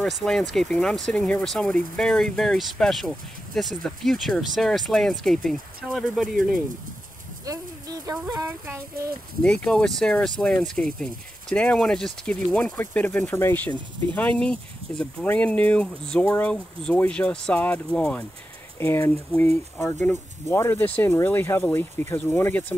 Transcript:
Sarris Landscaping, and I'm sitting here with somebody very, very special. This is the future of Sarris Landscaping. Tell everybody your name. This is Nico Landscaping. Nico with Sarris Landscaping. Today I want to just give you one quick bit of information. Behind me is a brand new Zoro Zoysia sod lawn, and we are going to water this in really heavily because we want to get some